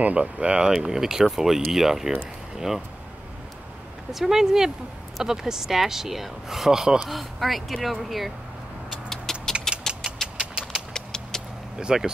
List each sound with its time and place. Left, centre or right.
0.0 s speech: right
0.7 s speech: centre
4.1 s speech: centre
7.1 s speech: centre
9.1 s vehicle: centre
9.7 s gears: centre
10.2 s vehicle: centre
10.9 s clip-clop: centre
11.9 s speech: centre